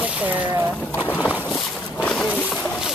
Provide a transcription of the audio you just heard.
Get their.